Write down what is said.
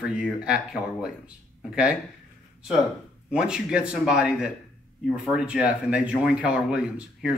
For you at Keller Williams, okay? So once you get somebody that you refer to Jeff and they join Keller Williams, here's